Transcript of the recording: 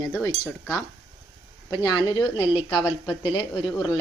അത് ഒഴിച്ചു കൊടുക്കാം. അപ്പം ഞാനൊരു നെല്ലിക്ക വലുപ്പത്തിൽ ഒരു ഉരുള.